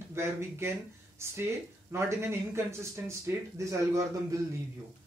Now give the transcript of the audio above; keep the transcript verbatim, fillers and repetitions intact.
Where we can stay not in an inconsistent state, this algorithm will leave you.